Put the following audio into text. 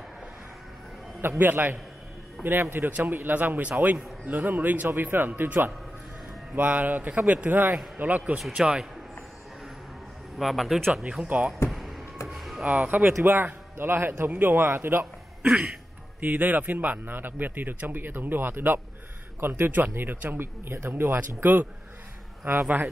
Đặc biệt này, bên em thì được trang bị la răng 16 inch, lớn hơn 1 inch so với phiên bản tiêu chuẩn. Và cái khác biệt thứ hai đó là cửa sổ trời, và bản tiêu chuẩn thì không có. Khác biệt thứ ba đó là hệ thống điều hòa tự động. Thì đây là phiên bản đặc biệt thì được trang bị hệ thống điều hòa tự động, còn tiêu chuẩn thì được trang bị hệ thống điều hòa chỉnh cơ. Và hệ